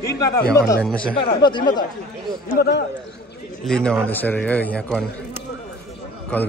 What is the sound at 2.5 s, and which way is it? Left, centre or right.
Speech, left.